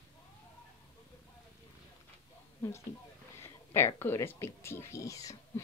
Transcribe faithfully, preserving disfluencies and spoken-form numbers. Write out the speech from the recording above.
Let's see. Barracuda's big teefies.